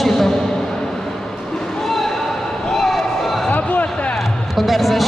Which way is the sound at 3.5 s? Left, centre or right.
Left.